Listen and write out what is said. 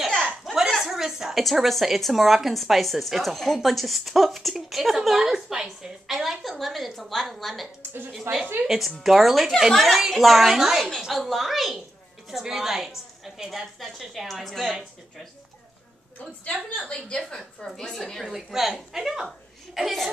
What is harissa? It's harissa. It's a Moroccan spices. It's a whole bunch of stuff together. It's a lot of spices. I like the lemon. It's a lot of lemon. Is it spicy? It's garlic and lime. Very light. A lime. It's very light. Okay, that shows you how I know It's good. my citrus. It's definitely different for a Bloody Mary. These look really good. Right. I know. And it's